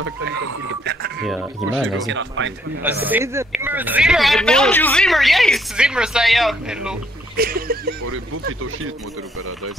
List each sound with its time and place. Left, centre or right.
0.0 s speech: right
1.2 s a man's voice: centre
2.0 s speech: right
2.8 s a man's voice: centre
7.3 s a sound: right
8.0 s speech: right